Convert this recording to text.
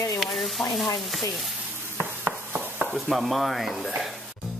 While you're playing hide and seek. With my mind.